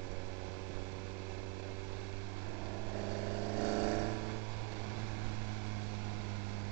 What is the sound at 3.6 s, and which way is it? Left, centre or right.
Vehicle, right.